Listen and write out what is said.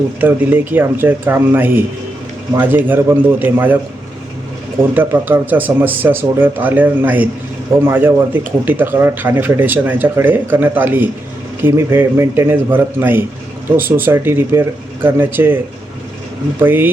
उत्तर दिले की आमचे काम नाही. माझे घर बंद होते. माझ्या कोणत्या प्रकारच्या समस्या सोडवण्यात आल्या नाहीत व माझ्यावरती खोटी तक्रार ठाणे फेडरेशन यांच्याकडे करण्यात आली की मी मेंटेनन्स भरत नाही. तो सोसायटी रिपेअर करण्याचे रुपयेही.